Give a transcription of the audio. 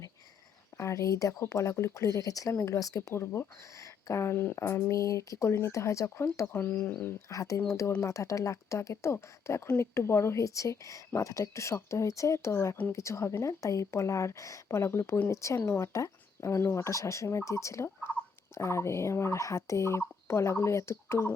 আর এই দেখো পলাগুলো খুলে রেখেছিলাম, এগুলো আজকে পরবো। কারণ আমি কি কোলে নিতে হয় যখন, তখন হাতের মধ্যে ওর মাথাটা লাগতো আগে, তো তো এখন একটু বড় হয়েছে, মাথাটা একটু শক্ত হয়েছে, তো এখন কিছু হবে না। তাই পলাগুলো পরে নিচ্ছে। আর নোয়াটা, আমার নোয়াটা শাশুড়ি মা দিয়েছিল। আর আমার হাতে পলাগুলো এত একটু।